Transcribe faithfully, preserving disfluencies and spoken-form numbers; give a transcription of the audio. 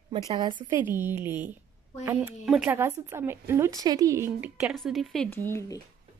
Motlakase o fedile. Motlakase o tsamaye, load shedding, dikerese di fedile.